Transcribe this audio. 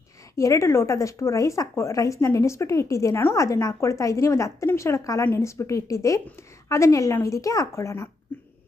2 ಲೋಟದಷ್ಟು ರೈಸ್ನ ನೆನೆಸ್ಬಿಟ್ಟು ಇಟ್ಟಿದ್ದೆ ನಾನು, ಅದನ್ನು ಹಾಕ್ಕೊಳ್ತಾ ಇದ್ದೀನಿ. ಒಂದು 10 ನಿಮಿಷಗಳ ಕಾಲ ನೆನೆಸ್ಬಿಟ್ಟು ಇಟ್ಟಿದ್ದೆ, ಅದನ್ನೆಲ್ಲನೂ ಇದಕ್ಕೆ ಹಾಕ್ಕೊಳ್ಳೋಣ.